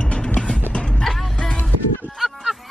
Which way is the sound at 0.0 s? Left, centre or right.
Left.